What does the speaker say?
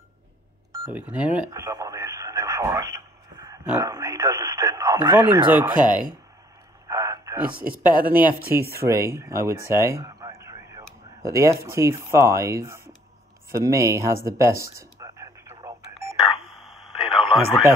So we can hear it. Now, the volume's okay. It's better than the FT3, I would say. But the FT5, for me, has the best.